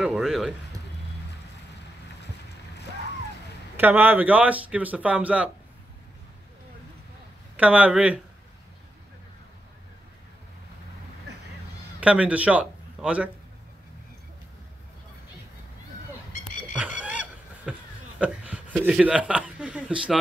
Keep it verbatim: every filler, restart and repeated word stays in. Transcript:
Really. Come over, guys. Give us a thumbs up. Come over here. Come into shot, Isaac. Here they are. Snow.